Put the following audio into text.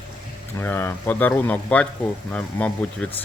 Подарунок батьку, мабуть, від.